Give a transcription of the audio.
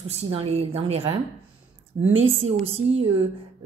Soucis dans les reins, mais c'est aussi